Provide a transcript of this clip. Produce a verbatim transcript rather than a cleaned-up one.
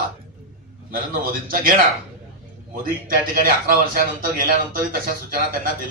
नरेंद्र मोदींचा घेणार. मोदी त्या ठिकाणी अकरा वर्षानंतर गेल्यानंतरही तशा सूचना त्यांना दिल्या.